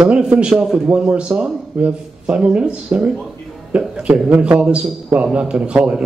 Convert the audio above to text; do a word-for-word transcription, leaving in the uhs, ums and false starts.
I'm gonna finish off with one more song. We have five more minutes, is that right? Yeah, okay, I'm gonna call this, well, I'm not gonna call it.